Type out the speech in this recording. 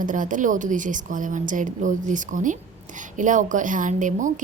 తర్వాత లోతు తీసేసుకోవాలి. వన్ సైడ్ లోతు తీసుకొని ఇలా ఒక హ్యాండ్ ఏమో.